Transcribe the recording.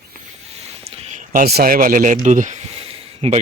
आज साहेब आलेले आहेत दूध.